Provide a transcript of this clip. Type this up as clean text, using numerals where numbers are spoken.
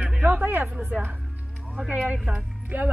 Prata igen Felicia. Okej, jag är klar.